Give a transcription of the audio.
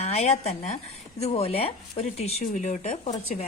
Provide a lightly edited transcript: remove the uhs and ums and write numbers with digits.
ആയാൽ തന്നെ ഇതുപോലെ ഒരു ടിഷ്യൂവിലോട്ട് കുറച്ച്.